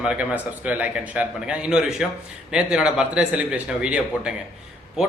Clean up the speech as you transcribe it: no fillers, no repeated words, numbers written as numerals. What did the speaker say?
மறக்காம subscribe, like and share பண்ணுங்க. இன்னொரு விஷயம், நேற்று என்னோட பர்த்டே செலிப்ரேஷனை வீடியோ போட்டேங்க.